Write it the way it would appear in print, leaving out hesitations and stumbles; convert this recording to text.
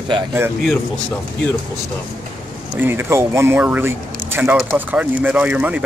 Pack. Yeah. Beautiful stuff. Beautiful stuff. You need to pull one more really $10 plus card and you made all your money back.